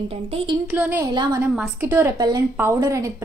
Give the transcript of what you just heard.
ఏంటంటే ఇంట్లోనే ఎలా మనం mosquito repellent powder అనేది